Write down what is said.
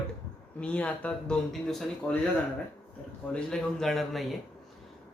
मी आता 2-3 दिवसांनी कॉलेजला जाणार आहे, तर कॉलेजला घेऊन जाणार नाही आहे.